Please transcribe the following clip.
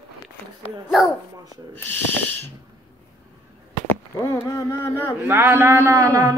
No. Shh. Oh, no. No.